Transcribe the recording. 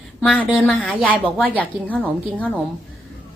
มาเดินมาหายายบอกว่าอยากกินขนมกินขนม